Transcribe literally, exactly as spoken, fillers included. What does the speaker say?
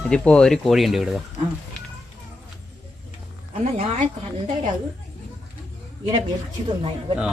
ഇതിപ്പോൾ ഒരു കോഴിയുണ്ട് ഇവിടെ. ആ, എന്നാ ഞാൻ കണ്ടത് ഇങ്ങനെ വലിച്ചു തിന്നായി. ആ.